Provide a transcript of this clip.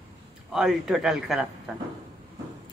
All total corruption.